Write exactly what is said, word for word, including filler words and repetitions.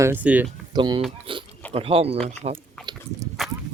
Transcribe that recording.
สิตรง กระท่อมนะครับ